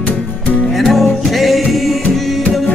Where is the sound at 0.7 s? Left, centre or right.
Centre.